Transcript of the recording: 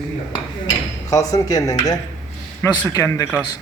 Kalsın kendinde. Nasıl kendinde kalsın?